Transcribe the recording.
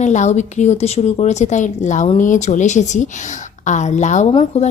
লাউ বিক্রি হতে শুরু করেছে, তাই লাউ নিয়ে চলে এসেছি। আর লাউ আমার খুব।